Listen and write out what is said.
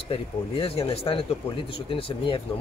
Περιπολίας για να αισθάνεται ο πολίτης ότι είναι σε μια ευνομούμενη.